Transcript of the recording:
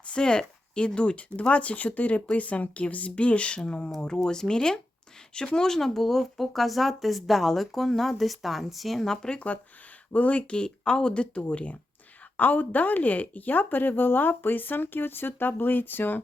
Це йдуть 24 писанки в збільшеному розмірі, щоб можна було показати здалеку на дистанції, наприклад, великій аудиторії. А от далі я перевела писанки, оцю таблицю.